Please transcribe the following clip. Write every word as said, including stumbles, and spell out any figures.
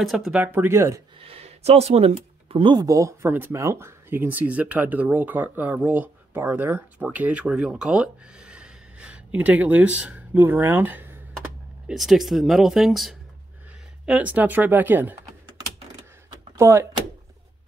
Lights up the back pretty good. It's also in a removable from its mount. You can see zip tied to the roll car, uh, roll bar there, sport cage, whatever you want to call it. You can take it loose, move it around. It sticks to the metal things, and it snaps right back in. But